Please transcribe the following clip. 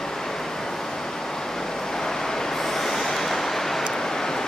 (no speech)